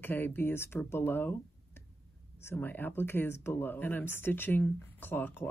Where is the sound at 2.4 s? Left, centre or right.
Centre.